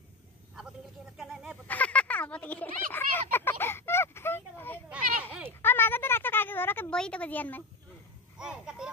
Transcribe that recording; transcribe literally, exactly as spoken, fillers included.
Apa tinggal kira kan ne. Apa tinggal? Oh, maga to rakto kage ora ke boi to jian mai.